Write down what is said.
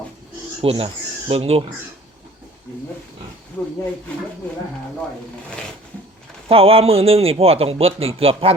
พูดนะเบิ่งดู กินหมดรุ่นใหญ่กินหมดมื้อละ500นะ ถ้าว่ามื้อนึงนี่พ่อต้องเบิดนี่เกือบพัน